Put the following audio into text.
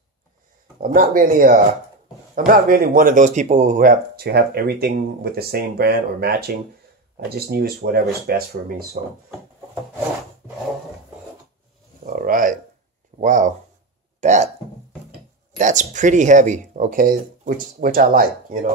I'm not really one of those people who have to have everything with the same brand or matching. I just use whatever's best for me. So, all right, wow, that's pretty heavy. Okay, which I like.